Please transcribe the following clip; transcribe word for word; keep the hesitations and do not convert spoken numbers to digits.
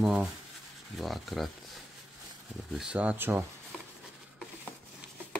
Dvakrat v brisačo.